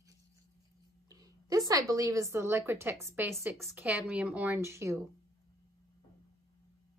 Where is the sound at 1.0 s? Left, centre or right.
Centre.